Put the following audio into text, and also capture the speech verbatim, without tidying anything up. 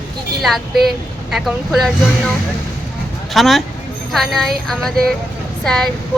কি কি লাগবে অ্যাকাউন্ট খোলার জন্য। থানায়? থানায় আমাদের স্যার।